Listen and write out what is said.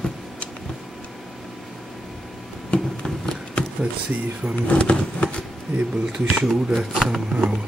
Let's see if I'm able to show that somehow.